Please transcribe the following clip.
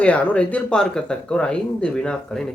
ஒரு எதிர்பார்க்கத்தக்க ஒரு 5 வினாக்களை.